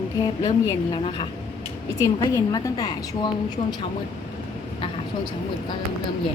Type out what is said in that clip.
เทพเริ่มเย็นแล้วนะคะ จริงๆมันก็เย็นมาตั้งแต่ช่วงเช้ามืด นะคะ ช่วงเช้ามืดก็เริ่มเย็น